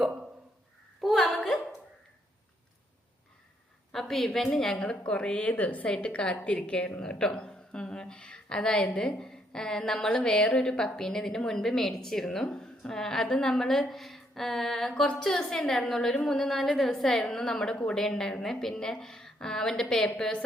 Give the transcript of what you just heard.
പോവാ നമുക്ക്. അപ്പോൾ ഇവന് ഞങ്ങൾ കുറേ ദിവസമായിട്ട് കാത്തിരിക്കുകയായിരുന്നു കേട്ടോ. അതായത് നമ്മൾ വേറൊരു പപ്പീനെ ഇതിന് മുൻപ് മേടിച്ചിരുന്നു. അത് നമ്മൾ കുറച്ച് ദിവസമേ ഉണ്ടായിരുന്നുള്ളൂ, ഒരു 3-4 ദിവസമായിരുന്നു നമ്മുടെ കൂടെ ഉണ്ടായിരുന്നത്. പിന്നെ അവന്റെ പേപ്പേഴ്സ്.